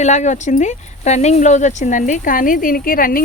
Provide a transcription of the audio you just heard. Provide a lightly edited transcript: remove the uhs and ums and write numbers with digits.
ఇలాగే వచ్చింది, running blouse వచ్చిందండి. కానీ దీనికి రన్నింగ్.